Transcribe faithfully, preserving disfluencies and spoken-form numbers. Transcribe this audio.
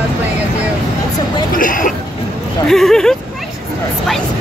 Cosplaying as you. So where do you Space.